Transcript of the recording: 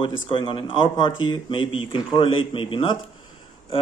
It is going on in our party. Maybe you can correlate, maybe not.